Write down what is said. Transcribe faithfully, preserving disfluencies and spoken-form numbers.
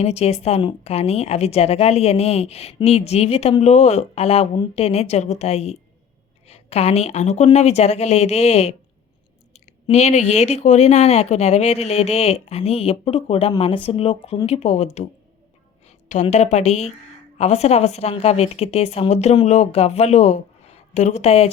చేస్తాను. కానీ అవి జరగాలి అనే నీ జీవితంలో అలా ఉంటేనే జరుగుతాయి. కానీ అనుకున్నవి జరగలేదే, నేను ఏది కోరినా నాకు నెరవేరలేదే అని ఎప్పుడు కూడా మనసులో కృంగిపోవద్దు. తొందరపడి అవసర అవసరంగా వెతికితే సముద్రంలో గవ్వలు దొరుకుతాయా?